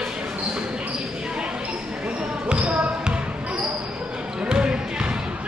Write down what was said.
Look up. Get ready.